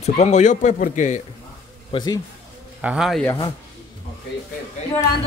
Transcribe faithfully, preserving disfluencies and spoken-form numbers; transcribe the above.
Supongo yo, pues, porque, pues sí. Ajá y ajá. Ok, ok, ok. Llorando.